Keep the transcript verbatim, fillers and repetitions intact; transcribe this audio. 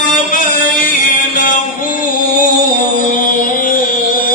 بينه.